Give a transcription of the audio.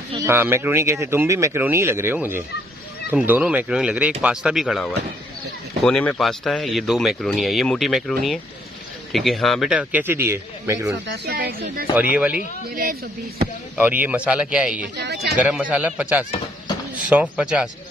हाँ मैक्रोनी कैसे? तुम भी मैक्रोनी ही लग रहे हो मुझे, तुम दोनों मैक्रोनी लग रहे हो। एक पास्ता भी खड़ा हुआ है कोने में, पास्ता है, ये दो मैक्रोनी है, ये मोटी मैक्रोनी है, ठीक है। हाँ बेटा कैसे दिए मैक्रोनी? और ये वाली? और ये मसाला क्या है? ये गरम मसाला 50, सौंफ 50।